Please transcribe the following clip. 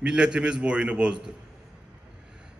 Milletimiz bu oyunu bozdu.